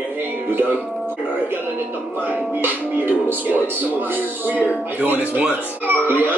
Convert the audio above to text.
You done? All right. Doing this once. Doing this once. Rihanna.